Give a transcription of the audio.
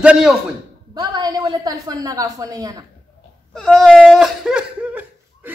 Jɔnni y'o fɔ ye? Baba ye ne wele telefɔni na k'a fɔ ne ɲɛna.